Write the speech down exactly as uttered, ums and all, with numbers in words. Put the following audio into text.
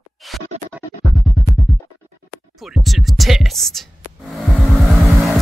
Put it to the test.